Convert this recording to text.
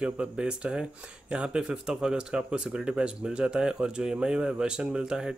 के ऊपर बेस्ड है। यहाँ पे 5 अगस्त का आपको सिक्योरिटी पैच मिल जाता है और जो MIUI version मिलता है।